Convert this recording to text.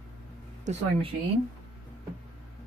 The sewing machine.